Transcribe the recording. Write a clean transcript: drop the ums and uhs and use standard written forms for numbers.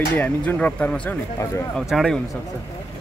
अहिले हामी जुन रफ्तारमा छौँ नि, अब चाँडै हुनसक्छ।